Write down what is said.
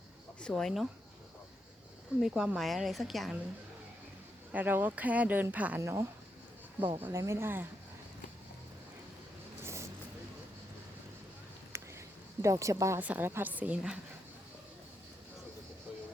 สวยเนาะ มีความหมายอะไรสักอย่างหนึ่ง แต่เราก็แค่เดินผ่านเนาะ บอกอะไรไม่ได้อะ ดอกชบาสารพัดสีนะคะ